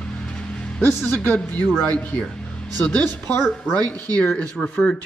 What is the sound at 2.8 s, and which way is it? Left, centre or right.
Speech, left.